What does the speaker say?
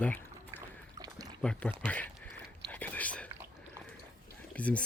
Bak bak bak. Arkadaşlar. Bizim